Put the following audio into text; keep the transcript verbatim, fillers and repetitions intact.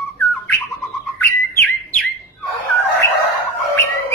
(no speech)